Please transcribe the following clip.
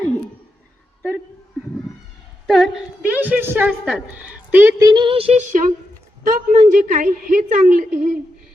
आहे. तर तर तीन शिष्य असतात. ते तिन्ही शिष्य तप म्हणजे काय हे चांगले हे.